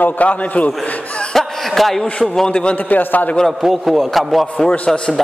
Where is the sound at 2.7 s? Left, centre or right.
Left.